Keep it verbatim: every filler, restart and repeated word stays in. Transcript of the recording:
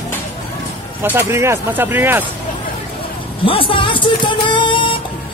Masa beringas, masa beringas. Masa aksi tenang.